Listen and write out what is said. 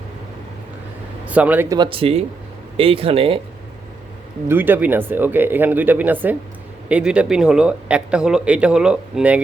So আমরা দেখতে পাচ্ছি এইখানে দুইটা পিন আছে। ওকে, এখানে দুইটা পিন আছে। এই দুইটা পিন হলো, একটা হলো এইটা হলো।